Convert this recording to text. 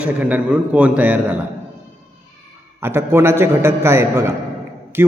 खंडांमिळून कोन तयार झाला. आता कोनाचे घटक काय आहेत बघा. क्यू.